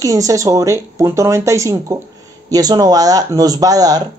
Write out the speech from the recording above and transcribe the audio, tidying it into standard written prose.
15 sobre 0.95 y eso nos va a dar